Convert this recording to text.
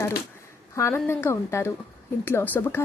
ఆనందంగా ఉంటారు. ఇంట్లో శుభకార్యాలు.